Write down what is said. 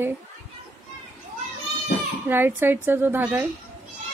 Right साईडचा जो धागा आहे.